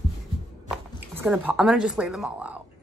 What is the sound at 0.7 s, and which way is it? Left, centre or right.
A woman's voice, centre.